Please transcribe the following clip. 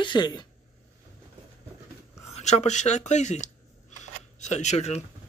Crazy. I chop shit like crazy. Sorry, children.